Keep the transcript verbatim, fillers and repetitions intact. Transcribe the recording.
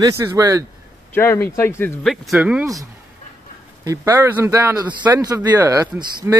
This is where Jeremy takes his victims. He buries them down at the centre of the earth and smears.